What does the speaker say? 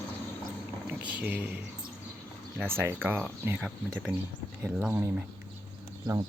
โอเค เวลาใส่ก็เนี่ยครับ มันจะเป็นเห็นร่องนี่ไหม ร่อง